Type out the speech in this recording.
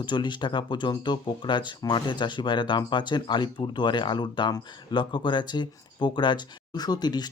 40 টাকা পর্যন্ত পোখরাজ মাঠে চাষি ভাইরা দাম পাচ্ছেন। আলিপুরদুয়ারে আলুর দাম লক্ষ্য করা যাচ্ছে পোখরাজ 230।